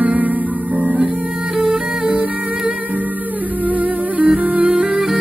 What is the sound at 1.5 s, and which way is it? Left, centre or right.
Music, right.